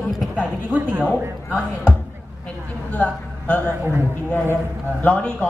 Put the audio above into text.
เป็ดไก่จะกินก๋วยเตี๋ยว เอาเห็ดจิ้มเกลือ เออโอ้โหกินง่ายนะรอนี่ก่อน